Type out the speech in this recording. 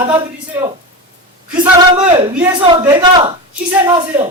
받아들이세요. 그 사람을 위해서 내가 희생하세요.